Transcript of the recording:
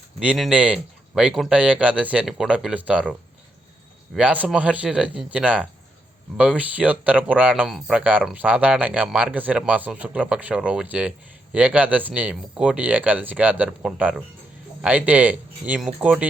దీనినే వైకుంఠ ఏకాదశి అని కూడా పిలుస్తారు. వ్యాస మహర్షి రచించిన భవిష్యోత్తర పురాణం ప్రకారం సాధారణంగా మార్గశిర మాసం శుక్లపక్షంలో వచ్చే ఏకాదశిని ముక్కోటి ఏకాదశిగా జరుపుకుంటారు. అయితే ఈ ముక్కోటి